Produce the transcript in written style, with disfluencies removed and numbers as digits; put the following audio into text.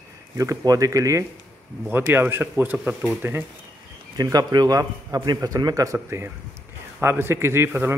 जो कि पौधे के लिए बहुत ही आवश्यक पोषक तत्व होते हैं, जिनका प्रयोग आप अपनी फसल में कर सकते हैं। आप इसे किसी भी फसल में।